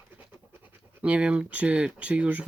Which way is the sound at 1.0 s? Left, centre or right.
Centre.